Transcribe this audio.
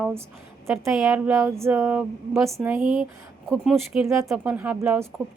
तर तयार ब्लाऊज बसणंही खूप मुश्किल जातं, पण हा ब्लाऊज खूप.